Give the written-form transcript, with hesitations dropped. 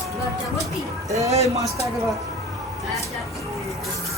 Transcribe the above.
লজ্জাবতী। এই মাসটা একবার। আচ্ছা।